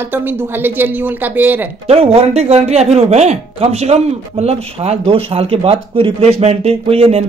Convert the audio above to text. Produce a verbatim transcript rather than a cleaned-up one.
तो मैं दुहले जे लियूल का बेर। चलो वारंटी गारंटी या फिर हो कम से कम मतलब साल दो साल के बाद कोई रिप्लेसमेंट कोई ये।